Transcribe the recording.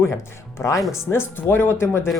Primex не створюватиме.